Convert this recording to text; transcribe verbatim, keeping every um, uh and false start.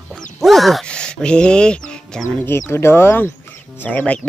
Uh, wih, jangan gitu dong. Saya baik-baik.